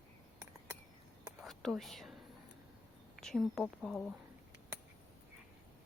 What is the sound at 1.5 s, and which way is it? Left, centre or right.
Whispering, centre.